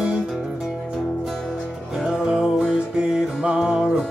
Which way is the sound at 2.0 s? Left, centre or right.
Centre.